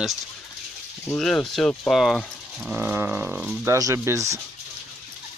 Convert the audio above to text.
Уже все даже без.